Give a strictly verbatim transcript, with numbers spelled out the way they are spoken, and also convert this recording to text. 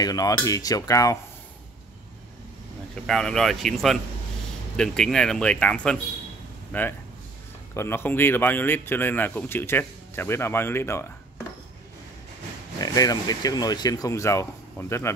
Của nó thì chiều cao chiều cao em đo là chín phân, đường kính này là mười tám phân. Đấy. Còn nó không ghi là bao nhiêu lít cho nên là cũng chịu chết, chả biết là bao nhiêu lít đâu ạ. Đấy, đây là một cái chiếc nồi chiên không dầu còn rất là.